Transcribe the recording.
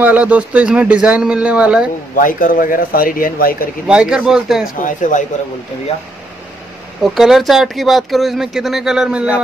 वाला दोस्तों, इसमें डिजाइन मिलने वाला है। वाइकर वगैरह सारी डिजाइन वाइकर की। वाइकर बोलते हैं इसको। हाँ, इसे वाइकर बोलते हैं भैया। और कलर चार्ट की बात करूँ, इसमें कितने कलर मिलने वाले?